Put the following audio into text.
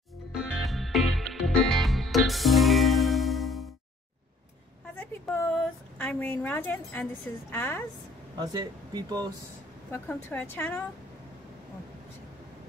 How's it, peoples? I'm Rain Rajan and this is Az. How's it, peoples? Welcome to our channel. Oh, shit.